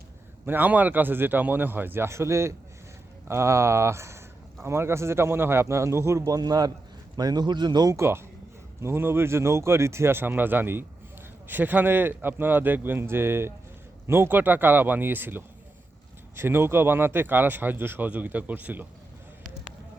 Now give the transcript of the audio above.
মানে আমার কাছে যেটা মনে হয় যে আসলে আমার কাছে যেটা মনে হয়, আপনারা নুহুর বন্যার মানে নুহুর যে নৌকা, নুহ নবীর যে নৌকার ইতিহাস আমরা জানি, সেখানে আপনারা দেখবেন যে নৌকাটা কারা বানিয়েছিল, সে নৌকা বানাতে কারা সাহায্য সহযোগিতা করছিল।